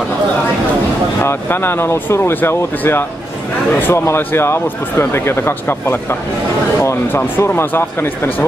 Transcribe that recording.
Tänään on ollut surullisia uutisia. Suomalaisia avustustyöntekijöitä kaksi kappaletta on saanut surmansa Afganistanissa.